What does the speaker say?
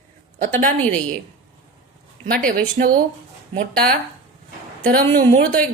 અતડા નહીં રહીએ. માટે વૈષ્ણવો મોટા ધર્મનું મૂળ તો એક.